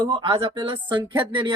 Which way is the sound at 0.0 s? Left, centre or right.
Right.